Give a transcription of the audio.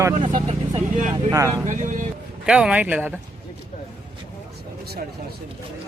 हां, काय हो मागितलं दादा?